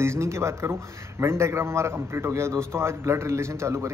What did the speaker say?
Reasoning की बात करूं, वेन डायग्राम हमारा कंप्लीट हो गया है दोस्तों। आज ब्लड रिलेशन चालू करेंगे।